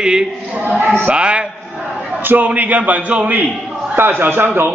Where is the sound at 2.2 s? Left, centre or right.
Right.